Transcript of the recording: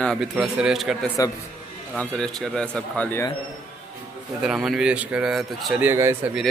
अभी थोड़ा सा रेस्ट करते हैं, सब आराम से रेस्ट कर रहा है, सब खा लिया है। इधर अमन भी रेस्ट कर रहा है। तो चलिए गाइस अभी।